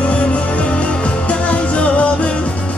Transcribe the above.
大丈夫。